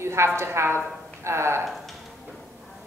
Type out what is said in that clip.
You have to have.